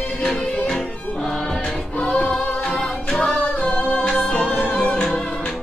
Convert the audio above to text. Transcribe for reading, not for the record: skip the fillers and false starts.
Beautiful, beautiful.